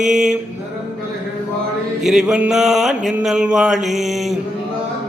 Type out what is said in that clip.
இறைவன் நான் என்னல் வாழி.